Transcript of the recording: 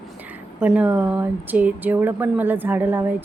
पण जेवढं पण मला झाडं लावायची.